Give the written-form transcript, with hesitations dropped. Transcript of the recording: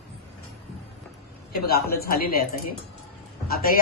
हे बघा, आपलं झालेलं आहे आता हे. आता हे.